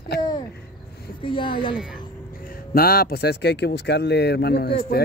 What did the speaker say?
Es que ya les... Nah, pues es que hay que buscarle, hermano.